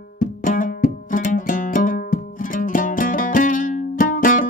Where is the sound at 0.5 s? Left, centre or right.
Left.